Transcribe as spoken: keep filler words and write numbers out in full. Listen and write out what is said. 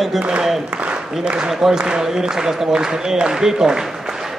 Viime kesänä Koistinen oli yhdeksäntoistavuotisten E M vitonen.